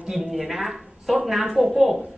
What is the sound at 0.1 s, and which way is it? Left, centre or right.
A man's voice, centre.